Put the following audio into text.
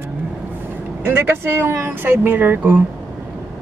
Hindi kasi yung side mirror ko.